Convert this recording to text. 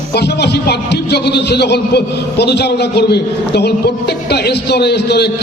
পাশাপাশি পার্থিব জগতে সে যখন পদচারণা করবে, তখন প্রত্যেকটা স্তরে স্তরে।